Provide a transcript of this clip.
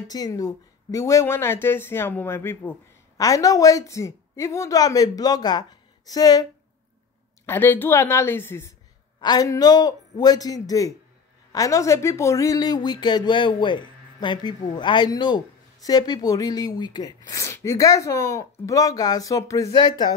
Thing o, the way when I take see am o, my people, I know wetin. Even though I'm a blogger, say I dey do analysis, I know wetin dey. I know say people really wicked well well, my people. I know say people really wicked. You get some bloggers, some presenters.